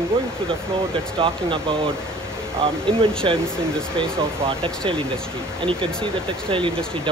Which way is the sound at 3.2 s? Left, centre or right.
Right.